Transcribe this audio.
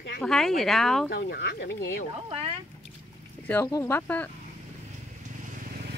Có thấy gì đâu. Sâu nhỏ rồi mới nhiều. Đổ qua. Xô của con bắp á.